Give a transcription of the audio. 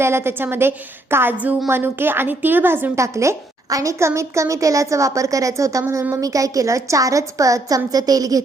द्यायला त्याच्यामध्ये काजू, मनुके आणि तीळ भाजून टाकले आणि कमीत कमी तेलाचा वापर करायचा होता, म्हणून मग मी काय केलं, 4च चमचे तेल घेतलं.